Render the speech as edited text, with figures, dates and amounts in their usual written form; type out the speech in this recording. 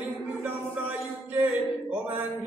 চামুণ্ডায় ওম।